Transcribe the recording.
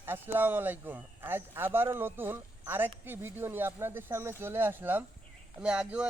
আসসালামু আলাইকুম। আজ আবারও নতুন আরেকটি ভিডিও নিয়ে আপনাদের সামনে চলে আসলাম। আমি আগেও